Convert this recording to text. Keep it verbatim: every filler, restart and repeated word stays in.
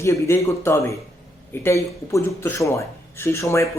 দিয়ে বিদায় করতে হবে, এটাই উপযুক্ত সময়। সেই সময়।